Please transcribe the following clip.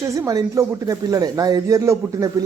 వచ్చేసి మన ఇంట్లో పుట్టిన పిల్లనే, నా ఎవియర్లో పుట్టిన పిల్ల.